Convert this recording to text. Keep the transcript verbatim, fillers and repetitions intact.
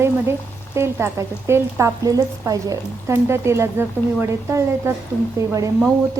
मध्ये तेल टाकायचं. तेल तापलेलंच पाहिजे. थंड तेलात जर तुम्ही वडे तळले तर तुमचे वडे मऊ होते.